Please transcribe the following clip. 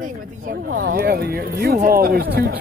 With the U-Haul. Yeah, the U-Haul was too